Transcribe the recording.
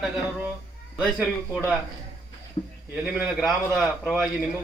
ಆಟಗಾರರು ಸದಸ್ಯರಿಗೂ ಕೂಡ ಎಲಿಮಿನ ಗ್ರಾಮದ ಪರವಾಗಿ ನಿಮ್ಮ.